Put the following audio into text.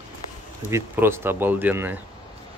Вид просто обалденный.